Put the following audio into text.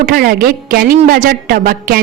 ওঠার আগে ক্যানিং বাজারটা বা।